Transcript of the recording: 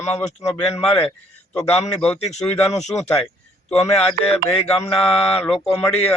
તમામ વસ્તુનો બેન મારે તો ગામની ભૌતિક સુવિધાનું શું થાય? તો અમે આજે બે ગામના લોકો મળી.